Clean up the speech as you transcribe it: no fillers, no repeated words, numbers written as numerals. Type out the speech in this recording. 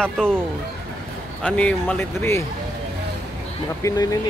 Ato ani malit diri. Mga Pinoy nini.